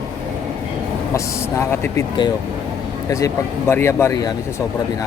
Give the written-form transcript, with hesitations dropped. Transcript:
Mas nakakatipid kayo. Kasi pag barya-barya, minsan sobra.